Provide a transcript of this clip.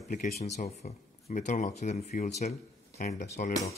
Applications of methanol oxygen fuel cell and solid oxide.